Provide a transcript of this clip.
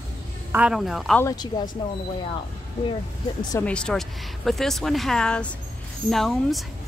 I don't know. I'll let you guys know on the way out. We're hitting so many stores. But this one has gnomes.